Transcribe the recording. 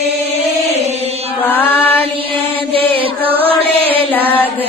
पानियै दे तोड़े।